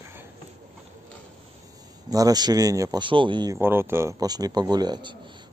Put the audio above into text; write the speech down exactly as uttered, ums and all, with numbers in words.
На расширение пошел, и ворота пошли погулять.